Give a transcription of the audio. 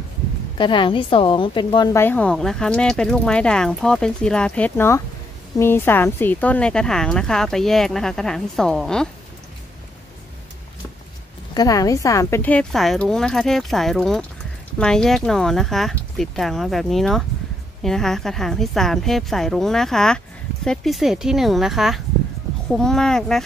กระถางที่2เป็นบอนใบหอกนะคะ แม่เป็นลูกไม้ด่าง พ่อเป็นศิลาเพชรเนาะ มี3-4ต้นในกระถางนะคะ เอาไปแยกนะคะ กระถางที่2กระถางที่3เป็นเทพสายรุ้งนะคะ เทพสายรุ้ง ไม้แยกหน่อนะคะ ติดด่างมาแบบนี้เนาะ นี่นะคะ กระถางที่3เทพสายรุ้งนะคะ เซตพิเศษที่1นะคะ คุ้มมากนะคะ